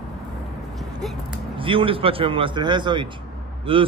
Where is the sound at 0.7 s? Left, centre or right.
Centre.